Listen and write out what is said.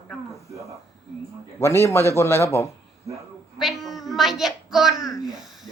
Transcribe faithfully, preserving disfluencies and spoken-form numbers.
วันนี้มายากลอะไรครับผม เป็นมายากล